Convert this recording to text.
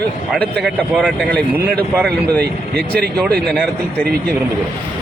அடுத்த கட்ட போராட்டங்களை முன்னெடுப்பார்கள் என்பதை எச்சரிக்கையோடு இந்த நேரத்தில் தெரிவிக்க விரும்புகிறோம்.